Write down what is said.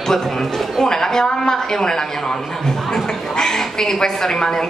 Due punti, una è la mia mamma e una è la mia nonna. Quindi questo rimane.